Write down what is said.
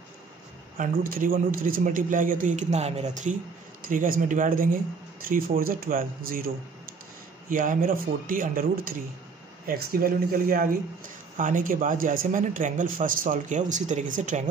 Under root 3 को under root 3 से multiply किया तो ये कितना आया मेरा 3, 3 का इसमें डिवाइड देंगे, 3 4 ज़ा 12, 0, ये आया मेरा 40 under root 3। X की वैल्यू निकल के आ गई। आने के बाद जैसे मैंने triangle first solve किया उसी तरीके से ट्रायंगल।